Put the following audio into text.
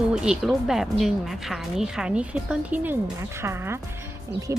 อีกรูปแบบหนึ่งนะคะนี่ค่ะนี่คือต้นที่1นะคะ อย่างที่